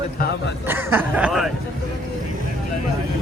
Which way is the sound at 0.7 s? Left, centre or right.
Centre.